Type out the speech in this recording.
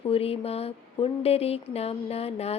પુરીમાં પુંડરીક નામના નાગ.